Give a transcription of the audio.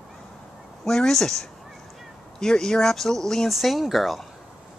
Where is it? You're absolutely insane, girl.